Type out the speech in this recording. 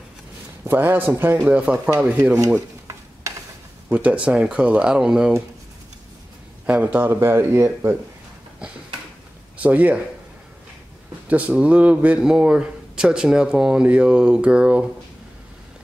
If I have some paint left, I'll probably hit them with that same color. I don't know. Haven't thought about it yet, but so yeah, just a little bit more touching up on the old girl.